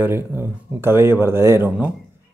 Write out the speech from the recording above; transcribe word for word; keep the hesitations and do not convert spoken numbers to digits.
Un cabello verdadero, ¿no?